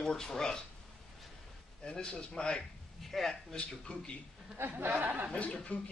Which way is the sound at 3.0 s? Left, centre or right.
Centre.